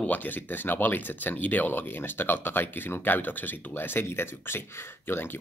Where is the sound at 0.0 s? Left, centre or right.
Left.